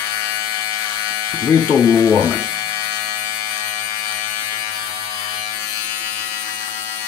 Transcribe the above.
Vitun luome.